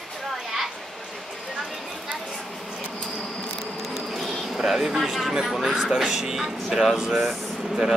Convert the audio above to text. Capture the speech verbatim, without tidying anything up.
Právě vyjíždíme po nejstarší dráze, která